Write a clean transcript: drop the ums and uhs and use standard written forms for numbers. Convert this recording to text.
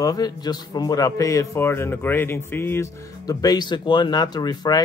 Of it, just from what I paid for it in the grading fees. The basic one, not the refractor.